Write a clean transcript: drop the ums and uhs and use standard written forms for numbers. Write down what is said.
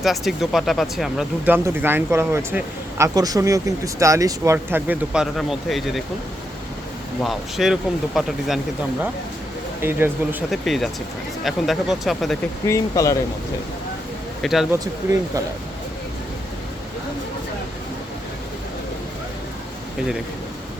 Fantastic dupatta পাচ্ছি আমরা, দুর্দান্ত ডিজাইন করা হয়েছে, আকর্ষণীয় কিন্তু স্টাইলিশ ওয়ার্ক থাকবে দোপাট্টাটার মধ্যে। এই যে দেখুন, ওয়াও, সেরকম দোপাট্টা ডিজাইন কিন্তু আমরা এই ড্রেসগুলোর সাথে পেয়ে যাচ্ছি ফ্রেন্ডস। এখন দেখা পাচ্ছে আপনাদেরকে ক্রিম কালারের মধ্যে, এটা আসবে হচ্ছে ক্রিম কালার। এই যে দেখুন।